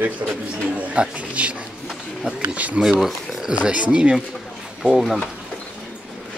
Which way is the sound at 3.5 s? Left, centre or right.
Right.